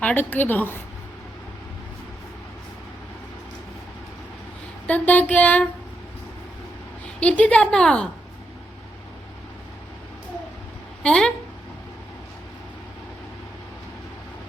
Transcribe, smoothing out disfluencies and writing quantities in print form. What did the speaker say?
അടുക്കുന്നോ? ഇതെന്താക്ക? ഇരുത്തി തരണോ? ഏ?